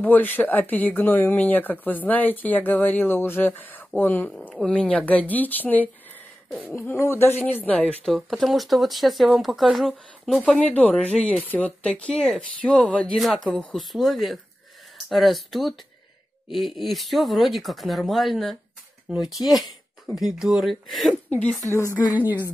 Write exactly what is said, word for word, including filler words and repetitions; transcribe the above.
Больше, а перегной у меня, как вы знаете, я говорила уже, он у меня годичный. Ну, даже не знаю, что. Потому что вот сейчас я вам покажу. Ну, помидоры же есть вот такие, все в одинаковых условиях растут. И, и все вроде как нормально. Но те помидоры, без слез, говорю, не.